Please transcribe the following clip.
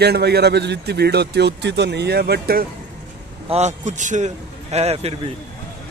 Weekend वगैरह पे जितनी भीड़ होती है उतनी तो नहीं है, बट हाँ कुछ है फिर भी।